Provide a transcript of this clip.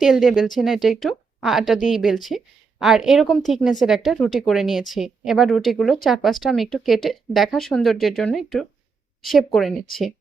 তেল দিয়ে বেলছি না, এটা একটু আটা দিয়েই বেলছি। আর এরকম থিকনেসের একটা রুটি করে নিয়েছি। এবার রুটিগুলো 4-5টা আমি একটু কেটে দেখার সৌন্দর্যের জন্য একটু শেপ করে নিচ্ছি।